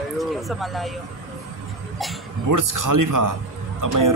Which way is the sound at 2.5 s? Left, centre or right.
Right.